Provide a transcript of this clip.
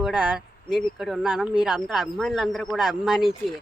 కూడా నేను ఇక్కడ ఉన్నాను. మీరు అందరూ అభిమానులందరూ కూడా అభిమానించి.